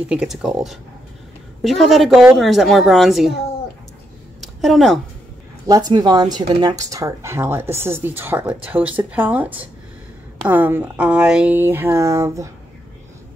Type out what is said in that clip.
Think it's a gold. Would you call that a gold or is that more bronzy? I don't know. Let's move on to the next Tarte palette. This is the Tartelette Toasted palette. I have